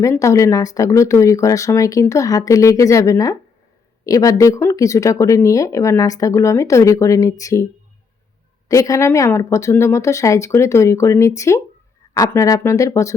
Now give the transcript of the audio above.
তাহলে নাস্তাগুলো তৈরি করার সময় কিন্তু হাতে লেগে যাবে না। এবার দেখুন কিছুটা করে নিয়ে এবার নাস্তাগুলো আমি তৈরি করে নিচ্ছি। তো এখানে আমি আমার পছন্দ মতো সাইজ করে তৈরি করে নিচ্ছি। আপনারা আপনাদের পছন্দ।